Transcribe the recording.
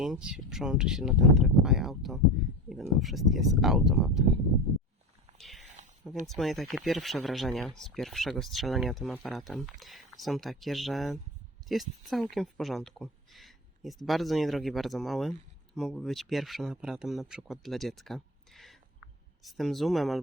Przełączy się na ten tryb iAuto i będą wszystkie z automatem. No więc moje takie pierwsze wrażenia z pierwszego strzelania tym aparatem są takie, że jest całkiem w porządku. Jest bardzo niedrogi, bardzo mały. Mógłby być pierwszym aparatem na przykład dla dziecka. Z tym zoomem.